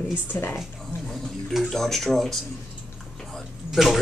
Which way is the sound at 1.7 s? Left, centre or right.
Centre.